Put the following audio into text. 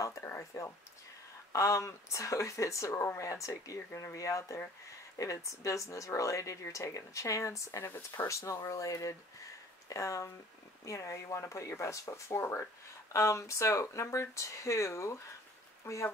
Out there, I feel. So if it's romantic, you're going to be out there. If it's business related, you're taking a chance. And if it's personal related, you know, you want to put your best foot forward. So number 2, we have